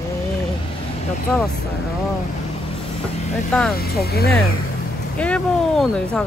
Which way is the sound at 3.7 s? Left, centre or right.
Left.